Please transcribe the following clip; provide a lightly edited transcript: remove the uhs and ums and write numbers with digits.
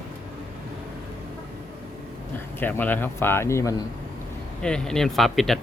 แกะมาแล้วครับฝานี่มัน เอ๊ะนี่มันฝาปิดดัด